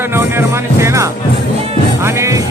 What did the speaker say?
नवनिर्माण सेना आणि.